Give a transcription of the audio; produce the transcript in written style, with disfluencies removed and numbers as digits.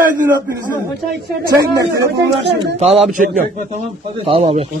Edin Rabbinizi. Çekme telefonu ver şöyle. Tamam abi, çekmiyorum. Tamam abi.